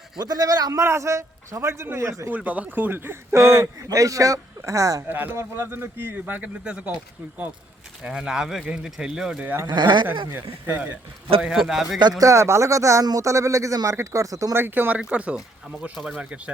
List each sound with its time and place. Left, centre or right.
0.2 s a man's voice: right
2.2 s speech: right
3.8 s a man's voice: right
5.0 s speech: right
8.0 s speech: centre
9.6 s speech: right
10.1 s speech: right
11.4 s a man's voice: centre
12.2 s a man's voice: right
14.5 s speech: right; by 16.4 s centre